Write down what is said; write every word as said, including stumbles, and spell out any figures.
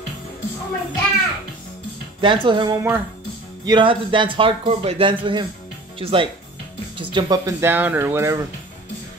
Oh my dance. Dance with him, Omar. You don't have to dance hardcore, but dance with him. Just like, just jump up and down or whatever.